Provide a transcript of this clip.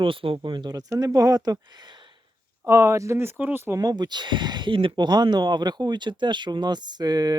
Рослого помідора це небагато. А для низькорослого, мабуть, і непогано, а враховуючи те, що в нас.